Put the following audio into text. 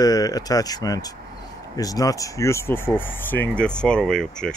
Attachment is not useful for seeing the faraway objects.